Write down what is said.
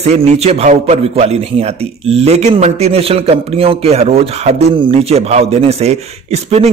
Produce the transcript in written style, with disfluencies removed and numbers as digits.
से नीचे भाव पर बिकवाली नहीं आती, लेकिन मल्टीनेशनल कंपनियों के हर रोज हर दिन नीचे भाव देने से स्पिनिंग।